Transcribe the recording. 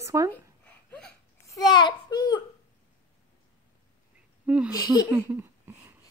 This one? Seven.